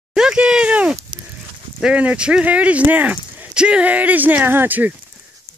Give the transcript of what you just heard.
Look at them. They're in their true heritage now. True heritage now, huh, True?